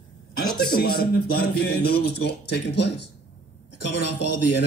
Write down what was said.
I don't think a lot of people knew it was taking place. Coming off all the